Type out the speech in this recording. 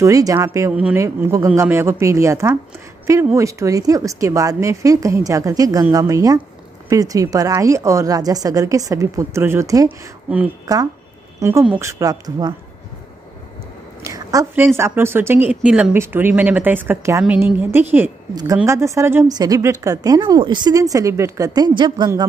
Story जहाँ पे उन्होंने उनको गंगा मैया को पी लिया था, फिर वो स्टोरी थी। उसके बाद में फिर कहीं जाकर के गंगा मैया पृथ्वी पर आई और राजा सगर के सभी पुत्र जो थे उनको मोक्ष प्राप्त हुआ। अब फ्रेंड्स आप लोग सोचेंगे इतनी लंबी स्टोरी मैंने बताई, इसका क्या मीनिंग है। देखिए गंगा दशहरा जो हम सेलिब्रेट करते हैं ना, वो इसी दिन सेलिब्रेट करते हैं जब गंगा।